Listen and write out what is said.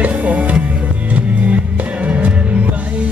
ครับผม อีกนานไหม